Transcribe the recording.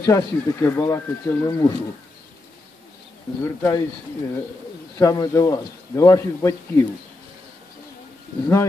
Часі таке балакати, але мушу. Звертаюсь саме до вас, до ваших батьків. Знаю.